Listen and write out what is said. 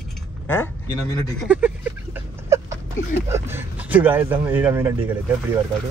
हैं? इना मीना ठीक है। तो गाइस हम इना मीना ठीक लेते हैं प्री वर्कआउट।